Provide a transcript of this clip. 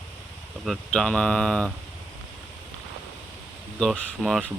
আপনার টানা 10 মাস।